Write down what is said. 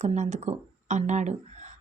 అన్నాడు.